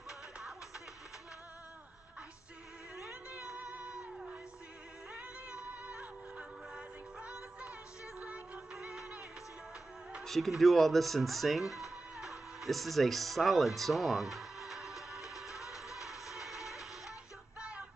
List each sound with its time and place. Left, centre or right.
3.4 s music: centre
10.2 s music: centre
10.6 s speech: centre
13.7 s music: centre
15.5 s music: left
17.6 s music: centre